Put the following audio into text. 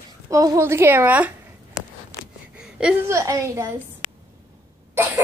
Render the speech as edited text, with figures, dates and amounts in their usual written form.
Well, hold the camera. This is what Emmy does.